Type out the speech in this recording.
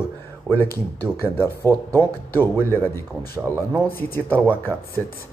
ولكن deux كان دار faute، donc deux هو اللي غادي يكون ان شاء الله. Non cité 3 4 7.